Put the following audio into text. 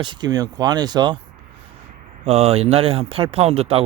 시키면 그 안에서 옛날에 한 8파운드 따고.